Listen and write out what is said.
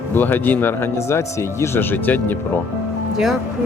Благодійна організація «Їжа життя Дніпро». Дякую.